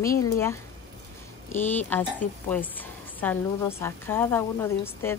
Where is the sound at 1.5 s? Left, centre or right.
Centre.